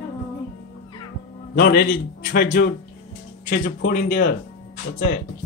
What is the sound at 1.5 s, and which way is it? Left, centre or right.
Speech, left.